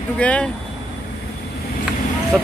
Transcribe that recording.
चुके हैं।